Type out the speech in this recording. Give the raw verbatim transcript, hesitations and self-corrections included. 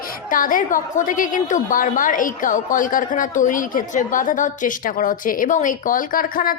তাদের পক্ষ থেকে কিন্তু বারবার এই কা- কলকারখানা তৈরির ক্ষেত্রে বাধা দেওয়ার চেষ্টা করা হচ্ছে এবং এই কলকারখানা।